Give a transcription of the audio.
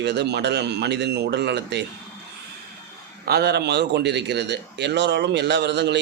மனிதனின் உடல் நலத்தை ஆதாரமாக கொண்டிருக்கிறது. எல்லோராலும் எல்லா விரதங்களையும்.